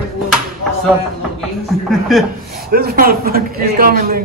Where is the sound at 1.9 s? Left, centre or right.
Centre.